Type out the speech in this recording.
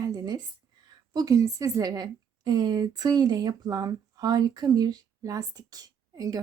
Geldiniz. Bugün sizlere tığ ile yapılan harika bir lastik.